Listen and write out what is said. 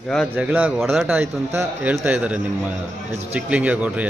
ಈಗ ಜಗಳ ಹೊಡೆದಾಟ ಆಯಿತು ಅಂತ ಹೇಳ್ತಾ ಇದ್ದಾರೆ ನಿಮ್ಮ ಚಿಕ್ಕಲಿಂಗೇಗೌಡರು.